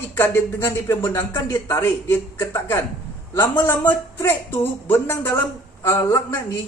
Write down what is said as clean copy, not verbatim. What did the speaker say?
Ikat dia dengan dia punya benang kan, dia tarik, dia ketatkan. Lama-lama thread tu, benang dalam lug nut ni.